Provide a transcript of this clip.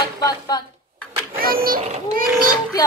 Bak bak bak.